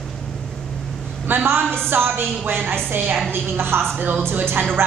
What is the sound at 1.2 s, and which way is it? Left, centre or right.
Speech, right.